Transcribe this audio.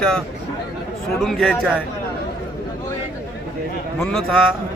सोडून घ्यायच्या आहे, म्हणूनच हा.